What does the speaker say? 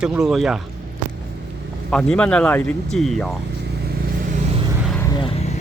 จังเลยอ่ะ ตอนนี้มันอะไรลิ้นจี่เหรอ เนี่ย